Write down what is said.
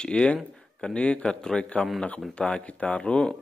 Shyieng, kane ka treikam na ka bynta kita ruh.